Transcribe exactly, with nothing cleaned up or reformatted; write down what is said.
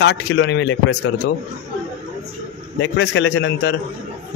साठ किलोने मी leg press करतो. लेग प्रेस केल्याच्या नंतर.